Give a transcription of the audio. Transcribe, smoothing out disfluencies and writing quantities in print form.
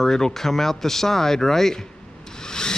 Or it'll come out the side, right?